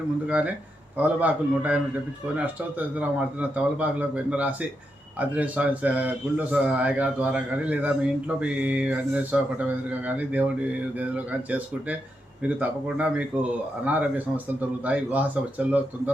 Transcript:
ముందుగానే తమలపాకులు 108 తెప్పించుకొని అష్టోత్తర మారుతున్న తమలపాకులకు వెన్న రాసి ఆంజనేయ స్వామి గుళ్ళో అయ్యగారి ద్వారా కానీ లేదా మీ ఇంట్లో మీ ఆంజనేయ స్వామి పటం ఎదురుగా కానీ దేవుడి గదిలో కానీ చేసుకుంటే మీకు తప్పకుండా మీకు అనారోగ్య సమస్యలు తొలుగుతాయి. వివాహ సమస్యల్లో తొందర.